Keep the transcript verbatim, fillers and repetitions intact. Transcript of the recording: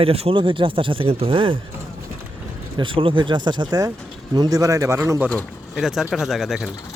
এটা ষোলো ফিট রাস্তার সাথে কিন্তু, হ্যাঁ, এটা ষোলো ফিট রাস্তার সাথে নন্দীপাড়া, এটা বারো নম্বর রোড। এটা চার কাঠা জায়গা দেখেন।